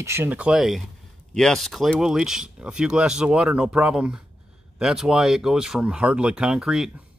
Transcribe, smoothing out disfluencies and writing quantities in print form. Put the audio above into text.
Leach into clay. Yes, clay will leach a few glasses of water, no problem. That's why it goes from hard like concrete.